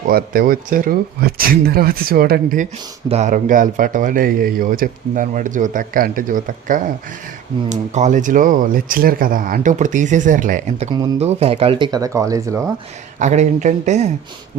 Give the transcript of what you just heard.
వస్తే వచ్చారు. వచ్చిన తర్వాత చూడండి దారం గాలిపటం అని అయ్యో చెప్తుంది అనమాట జ్యోతక్క. అంటే జ్యోతక్క కాలేజీలో లెక్చరర్ కదా, అంటే ఇప్పుడు తీసేసారులే, ఇంతకుముందు ఫ్యాకల్టీ కదా కాలేజీలో. అక్కడ ఏంటంటే.